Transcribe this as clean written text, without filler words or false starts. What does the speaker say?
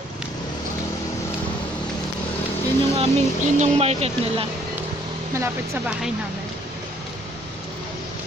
Yun yung market nila. Malapit sa bahay namin.